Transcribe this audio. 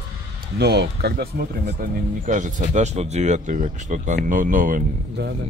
Но когда смотрим, это не кажется, да, что 9 век, что-то новым. Да.